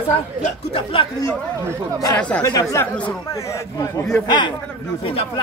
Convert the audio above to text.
Kuta flag ni. Pagya flag no soro. Pagya flag.